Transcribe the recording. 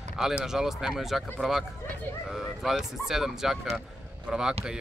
Ali nažalost nemaju đaka prvaka. 27 đaka prvaka je.